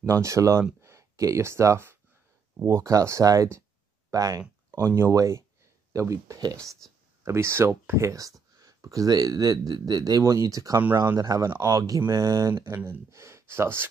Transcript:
Nonchalant, get your stuff, walk outside, bang, on your way. They'll be pissed. They'll be so pissed because they want you to come round and have an argument and then start.